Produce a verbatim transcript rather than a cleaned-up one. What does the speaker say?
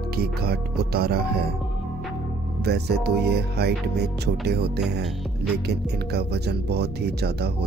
की घाट उतारा है। वैसे तो ये हाइट में छोटे होते हैं, लेकिन इनका वजन बहुत ही ज़्यादा होता।